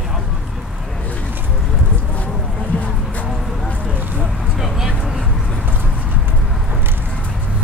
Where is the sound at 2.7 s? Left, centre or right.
Left.